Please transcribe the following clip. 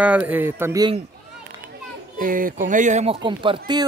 También con ellos hemos compartido.